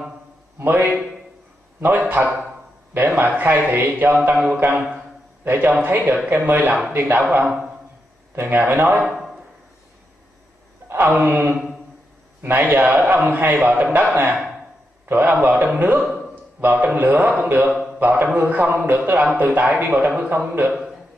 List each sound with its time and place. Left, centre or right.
0.7 s a man's voice: right
8.4 s a man's voice: right
10.9 s a man's voice: right
15.0 s a man's voice: right
16.0 s a man's voice: centre
16.6 s a man's voice: right
17.6 s a sound: centre
17.9 s a man's voice: right